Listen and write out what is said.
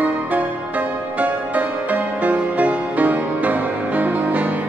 (no speech)